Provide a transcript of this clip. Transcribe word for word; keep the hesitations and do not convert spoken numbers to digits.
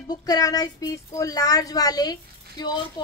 Book कराना इस piece को, लार्ज वाले प्योर।